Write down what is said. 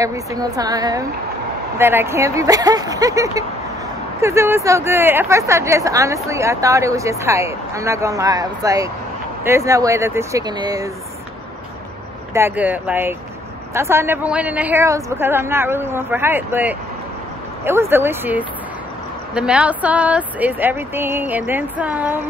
Every single time that I can't be back because it was so good. At first, I just honestly, I thought it was just hype. I'm not gonna lie. I was like, there's no way that this chicken is that good. Like, that's why I never went in the Harold's, because I'm not really one for hype, but it was delicious. The mild sauce is everything and then some.